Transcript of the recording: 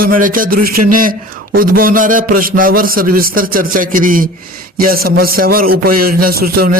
कुंभमेळ्याच्या दृष्टीने उद्भवणाऱ्या प्रश्नावर सविस्तर चर्चा केली. या समस्यावर उपाययोजना सुचवण्यासाठी.